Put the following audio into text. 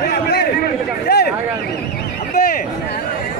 அம்பே.